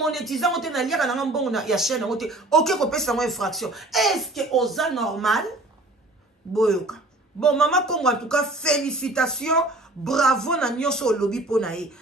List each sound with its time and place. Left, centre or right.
0.0 s speech: centre
6.5 s speech: centre